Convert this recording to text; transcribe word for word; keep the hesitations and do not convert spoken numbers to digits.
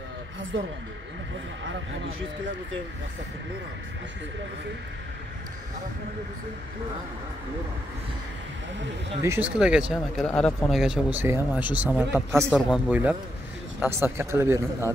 Pastdarg'om deydi. Endi hozir arabxona besh yuz kilo bo'lsa ham доставка qilaveramiz. besh yuz kilo bo'lsa, arabxonaga bo'lsa qilaveramiz. besh yuz kilogacha ham akalar, arabxonagacha bo'lsa ham mana shu Samarqand Pastdarg'om bo'ylab доставка qilib beriladi.